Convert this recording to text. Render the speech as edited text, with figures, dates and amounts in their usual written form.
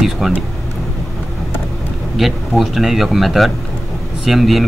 తీసుకోండి. Get post అనేది ఒక మెథడ్. సేమ్ దీని.